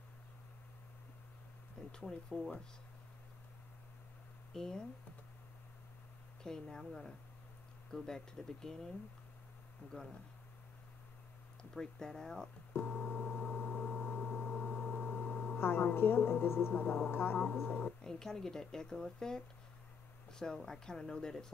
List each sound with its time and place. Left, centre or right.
1.9 s speech: centre
4.6 s speech: centre
6.4 s speech: centre
11.7 s speech: centre
12.8 s busy signal: left
13.7 s a sound: left
15.5 s a woman's voice: left
17.6 s speech: left
18.0 s speech: centre